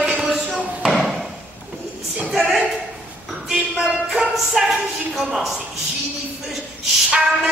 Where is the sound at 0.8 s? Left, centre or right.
Centre.